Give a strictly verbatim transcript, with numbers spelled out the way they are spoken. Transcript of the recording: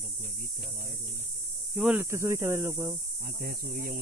Los huevitos o algo ahí. ¿Y vos te subiste a ver los huevos? Antes se subía un